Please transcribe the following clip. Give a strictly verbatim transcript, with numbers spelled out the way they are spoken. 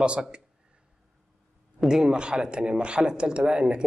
راسك. دي المرحلة الثانية. المرحلة الثالثة بقى انك.